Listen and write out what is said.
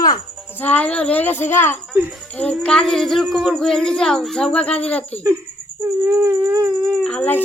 যাই হয়ে গেছে গা, এবার কাজের দিল কবুল করে দিতে যাও গা কাজের রাতে। আল্লাহ।